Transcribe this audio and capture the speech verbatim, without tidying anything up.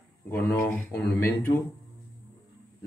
Ngono omulumentu.